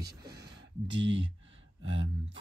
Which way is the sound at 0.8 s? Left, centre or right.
Right.